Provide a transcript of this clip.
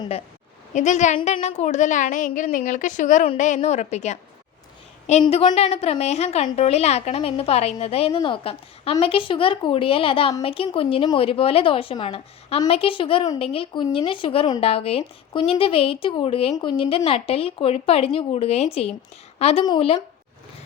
ഇതിൽ രണ്ടെണ്ണം കൂടുതലാണ് എങ്കിൽ നിങ്ങൾക്ക് ഷുഗർ ഉണ്ട് എന്ന് ഉറപ്പിക്കാം. എന്തുകൊണ്ടാണ് പ്രമേഹം കൺട്രോളിലാക്കണം എന്ന് പറയുന്നത് എന്ന് നോക്കാം. അമ്മയ്ക്ക് ഷുഗർ കൂടിയാൽ അത് അമ്മയ്ക്കും കുഞ്ഞിനും ഒരുപോലെ ദോഷമാണ്. അമ്മയ്ക്ക് ഷുഗർ ഉണ്ടെങ്കിൽ കുഞ്ഞിന് ഷുഗർ ഉണ്ടാവുകയും കുഞ്ഞിൻ്റെ വെയിറ്റ് കൂടുകയും കുഞ്ഞിൻ്റെ നട്ടെല്ലിൽ കൊഴുപ്പ് അടിഞ്ഞു കൂടുകയും ചെയ്യും. അതുമൂലം.